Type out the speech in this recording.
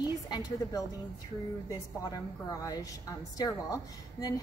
These enter the building through this bottom garage stairwell and then